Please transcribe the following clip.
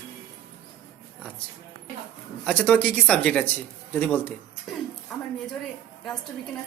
আচ্ছা আচ্ছা, তোমার কী কী সাবজেক্ট আছে যদি বলতে? আমার মেজরে রাষ্ট্রবিজ্ঞান।